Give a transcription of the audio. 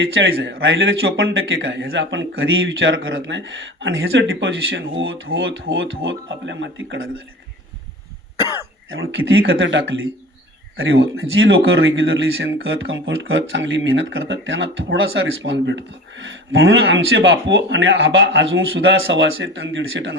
42 आहे, राहिलेले 54% काय ह्याचा आपण कधीही विचार करत नाही. आणि ह्याचं डिपॉझिशन होत होत होत होत आपल्या माती कडक झाली. त्यामुळे कितीही खतं टाकली तरी होत नाही. जी लोकं रेग्युलरली शेणखत, कंपोस्ट खत चांगली मेहनत करतात त्यांना थोडासा रिस्पॉन्स भेटतो. म्हणून आमचे बापू आणि आबा अजूनसुद्धा 125 टन, 150 टन.